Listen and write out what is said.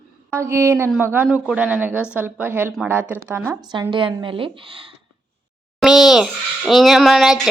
ಹಾಗೆ ನನ್ನ ಮಗನೂ ಕೂಡ ನನಗೆ ಸ್ವಲ್ಪ ಹೆಲ್ಪ್ ಮಾಡಾತಿರ್ತಾನೆ ಸಂಡೇ ಅಂದಮೇಲೆ. ಏನ ಮಾಡತ್ತಿ?